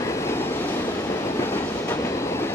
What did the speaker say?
(no speech)